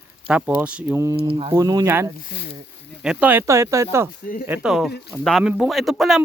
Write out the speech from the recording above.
Tapos, yung puno niyan, ito. Ito, ang daming bunga. Ito pala ang